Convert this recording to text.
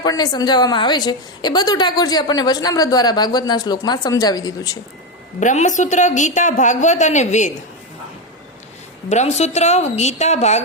આપણને સમજાવવામાં આવે છે, એ બધું ઠાકોરજી આપણને વચનામૃત દ્વારા ભાગવતના શ્લોકમાં સમજાવી દીધું છે. બ્રહ્મસૂત્ર, ગીતા, ભાગવત અને વેદ. બ્રહ્મસૂત્ર, ગીતા, ભાગવત.